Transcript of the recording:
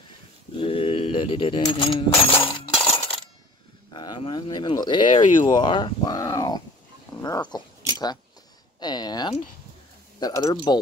I haven't even looked. There you are. Wow. A miracle. Okay. And that other bolt.